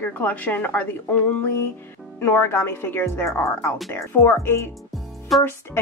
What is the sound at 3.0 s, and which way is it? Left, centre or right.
A woman's voice, left.